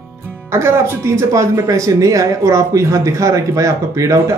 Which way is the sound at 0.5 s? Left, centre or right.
Right.